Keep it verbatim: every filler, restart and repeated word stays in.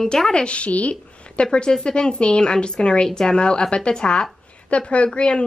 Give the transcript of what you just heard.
Data sheet, the participant's name, I'm just gonna write demo up at the top. The program